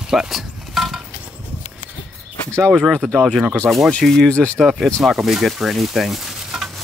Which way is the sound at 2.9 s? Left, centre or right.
Left.